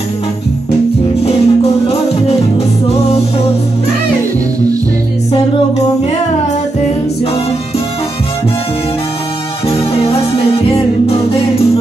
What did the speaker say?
El color de tus ojos se robó mi atención. Te vas metiendo dentro.